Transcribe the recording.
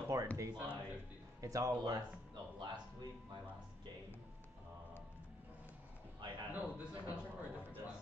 Important, dude. 750. It's all worth. No, last week, my last game, I had No, this is a for a different client.